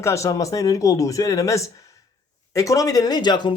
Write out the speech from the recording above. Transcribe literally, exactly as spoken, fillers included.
karşılanmasına yönelik olduğu söylenemez. Ekonomi denilince aklımıza